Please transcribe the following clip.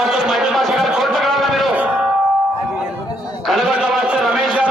మైదుల్ భాష గారు కోర్టుకు రావాలా మీరు? కలుగొట్ల మాస్టర్ రమేష్ గారు.